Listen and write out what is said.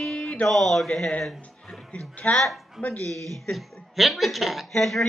Dog and Cat McGee. Henry Cat. Henry.